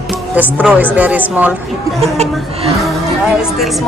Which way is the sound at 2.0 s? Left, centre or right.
Centre.